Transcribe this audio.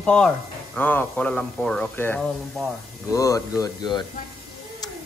Lumpur. Oh, Kuala Lumpur. Okay. Kuala Lumpur. Good, good, good.